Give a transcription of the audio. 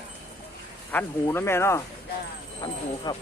พันหูนะแม่เนาะ จ้า พันหูครับ